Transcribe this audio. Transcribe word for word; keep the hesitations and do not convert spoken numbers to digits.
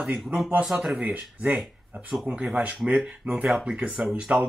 Digo, não posso outra vez. Zé, a pessoa com quem vais comer não tem a aplicação. Instala.